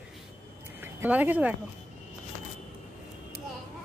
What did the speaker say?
খেলা দেখেছো? দেখো।